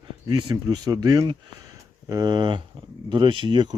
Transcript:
8 плюс 1. До речі, є.